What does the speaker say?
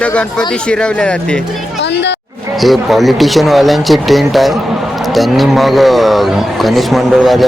गणपती शिरवले जाते. हे पॉलिटिशियनवाल्यांचे टेंट आहे. त्यांनी मग गणेश मंडळवाल्या.